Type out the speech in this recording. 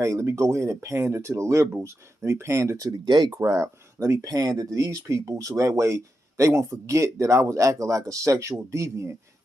Hey, let me go ahead and pander to the liberals. Let me pander to the gay crowd. Let me pander to these people so that way they won't forget that I was acting like a sexual deviant.